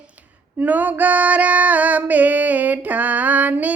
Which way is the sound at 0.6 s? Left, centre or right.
Right.